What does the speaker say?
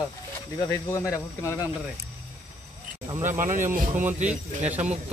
দিবা ফেসবুকে মেরা ফুটকি মারবে আমরা। আমরা মাননীয় মুখ্যমন্ত্রী নেশামুক্ত।